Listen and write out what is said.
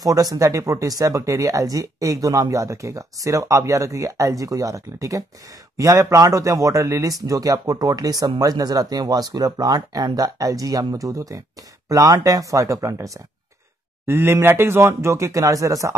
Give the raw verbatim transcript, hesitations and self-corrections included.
Photosynthetic protist है, bacteria, algae, एक दो नाम याद रखिएगा, सिर्फ आप याद रखिएगा एल्जी को याद रख लें, ठीक है। यहाँ पे प्लांट होते हैं वाटर लिलीज, जो कि आपको टोटली सबमर्ज नजर आते हैं, vascular plant and the algae यहाँ मौजूद होते हैं। प्लांट है, फाइटोप्लांटन्स है। लिम्नेटिक जोन जो कि किनारे से रसा।